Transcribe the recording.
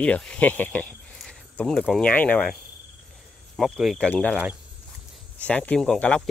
Được. Túm được con nhái nữa bạn. Móc cái cần đó lại. Sáng kiếm con cá lóc.